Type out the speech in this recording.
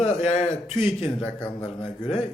Yani TÜİK'in rakamlarına göre.